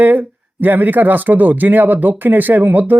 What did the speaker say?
যে আমেরিকার রাষ্ট্রদূত, যিনি আবার দক্ষিণ এশিয়া এবং মধ্য